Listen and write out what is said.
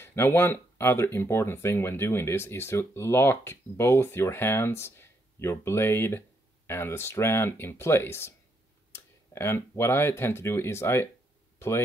Now, one other important thing when doing this is to lock both your hands, your blade, and the strand in place. And what I tend to do is I play